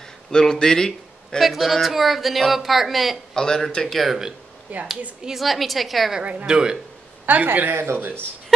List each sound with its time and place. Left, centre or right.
0.3 s a man's voice: centre
1.4 s speech: centre
3.3 s speech: centre
4.7 s speech: right
5.4 s speech: centre
6.4 s speech: centre
7.2 s speech: right
7.7 s speech: right